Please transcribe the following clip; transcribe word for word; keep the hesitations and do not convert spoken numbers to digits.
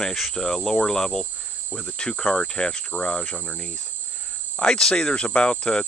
Finished uh, lower level with a two-car attached garage underneath. I'd say there's about uh,